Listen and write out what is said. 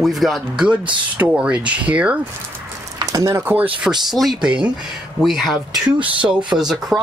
We've got good storage here. And then, of course, for sleeping, we have two sofas across.